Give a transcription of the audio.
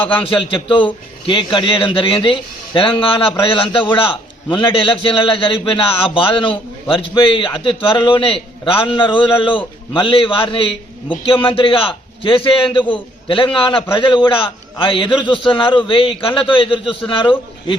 శుభాకాంక్షలు చెప్తూ cake cut చేయడం జరిగింది. తెలంగాణ ప్రజలంతా కూడా మొన్నటి ఎలక్షన్లలో జరిగిపోయిన ఆ బాధను మర్చిపోయి అతి త్వరలోనే రానున్న రోజులలో మళ్ళీ వారిని ముఖ్యమంత్రిగా చేసేందుకు తెలంగాణ ప్రజలు కూడా ఎదురు చూస్తున్నారు, 1000 కళ్ళతో ఎదురు చూస్తున్నారు. ఈ